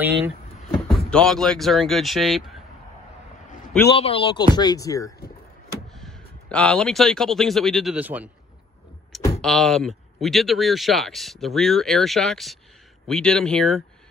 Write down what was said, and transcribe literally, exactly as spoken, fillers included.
Clean. Dog legs are in good shape. We love our local trades here. Uh, let me tell you a couple things that we did to this one. Um, we did the rear shocks, the rear air shocks. We did them here.